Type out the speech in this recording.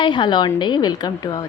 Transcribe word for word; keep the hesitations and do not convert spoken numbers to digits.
Hi hello అండి, welcome to our.